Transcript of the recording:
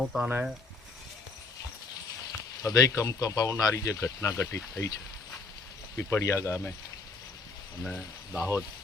માનવતાને હૃદય કંપાવનારી જે ઘટના ઘટિત થઈ છે પીપળિયા ગામે અને દાહોદ.